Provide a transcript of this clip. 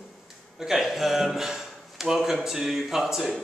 Okay, welcome to part two.